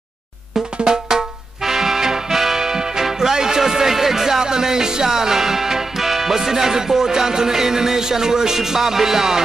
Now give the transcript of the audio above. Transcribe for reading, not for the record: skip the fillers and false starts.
Righteousness exalt the nation, but sinners important to the nation worship Babylon.